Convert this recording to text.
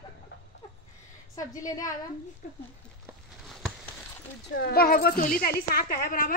सब्जी लेने आना। बहगो तोली ताली साग का है बराबर।